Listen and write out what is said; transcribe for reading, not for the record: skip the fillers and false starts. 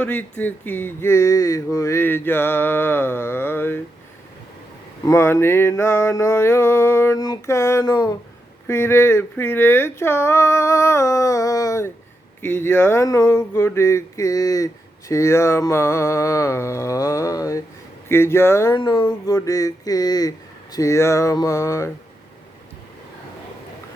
বিপরীত কি যে হয়ে যায়। মানে না নয়ন কেন ফিরে ফিরে চায়, কি যেন গো ডেকেছে আমায়, কে যেন গো ডেকেছে আমায়।